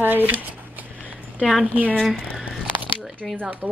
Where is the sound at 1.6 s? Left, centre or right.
Right.